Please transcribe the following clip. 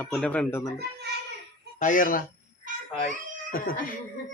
അപ്പന്റെ ഫ്രണ്ട് വന്നിട്ടുണ്ട്. Hi അർണ. Hi.